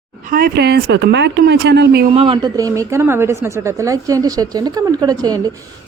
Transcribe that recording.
Hi friends, welcome back to my channel. Me Uma 123. మీకు కనుక మా వీడియోస్ నచ్చినట్లయితే లైక్ చేయండి, షేర్ చేయండి, కమెంట్ కూడా చేయండి.